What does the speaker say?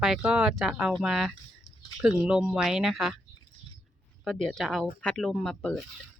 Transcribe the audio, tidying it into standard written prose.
ไปก็จะเอามา ผึ่งลมไว้นะคะ ก็เดี๋ยวจะเอาพัดลมมาเปิด